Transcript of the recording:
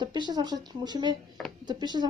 To pierwsze zawsze